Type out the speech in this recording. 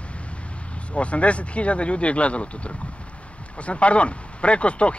80.000 ljudi je gledalo tu trku. Pardon, preko 100.